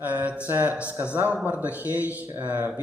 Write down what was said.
Це сказав Мардохей.